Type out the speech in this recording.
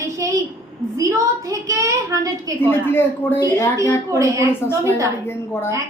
সেই 0 থেকে 100K তিলে তিলে করে এক এক করে করে সাবস্ক্রাইবার গেইন করা।